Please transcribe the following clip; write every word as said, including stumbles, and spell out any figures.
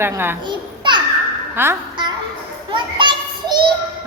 ஆ.